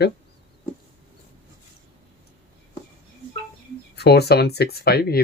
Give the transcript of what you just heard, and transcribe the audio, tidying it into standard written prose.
4765.